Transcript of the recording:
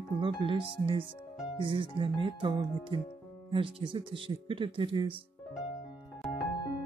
Bulabilirsiniz. Bizi izlemeye devam edin. Herkese teşekkür ederiz.